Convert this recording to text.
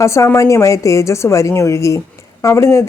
അസാമാന്യമായ തേജസ് വരിഞ്ഞൊഴുകി. അവിടുന്ന്.